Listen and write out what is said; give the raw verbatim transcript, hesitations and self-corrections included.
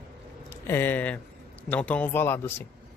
É, não tão ovalado assim.